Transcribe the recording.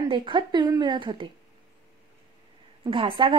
देखत पिळून मिळत होते. घासा.